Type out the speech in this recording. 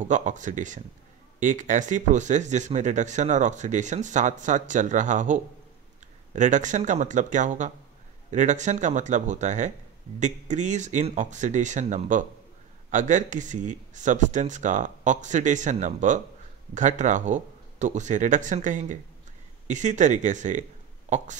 होगा ऑक्सीडेशन। एक ऐसी प्रोसेस जिसमें रिडक्शन और ऑक्सीडेशन साथ साथ चल रहा हो। रिडक्शन का मतलब क्या होगा? रिडक्शन का मतलब होता है decrease in oxidation number. अगर किसी सब्सटेंस का ऑक्सीडेशन नंबर घट रहा हो तो उसे रिडक्शन कहेंगे। इसी तरीके से।